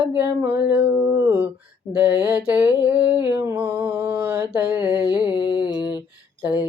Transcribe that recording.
భాగ్యములు దయచేయుము తల్లి.